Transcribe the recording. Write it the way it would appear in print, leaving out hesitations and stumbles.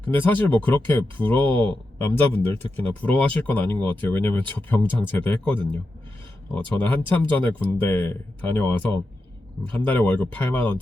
근데 사실 뭐 그렇게 남자분들 특히나 부러워하실 건 아닌 것 같아요. 왜냐면 저 병장 제대했거든요. 저는 한참 전에 군대 다녀와서 한 달에 월급 8만 원.